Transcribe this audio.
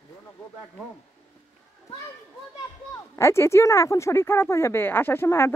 এই চেঁচিও না, এখন শরীর খারাপ হয়ে যাবে। আসার সময়।